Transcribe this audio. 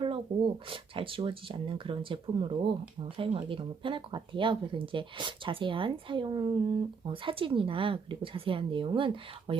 컬러고 잘 지워지지 않는 그런 제품으로 사용하기 너무 편할 것 같아요. 그래서 이제 자세한 사용 사진이나 그리고 자세한 내용은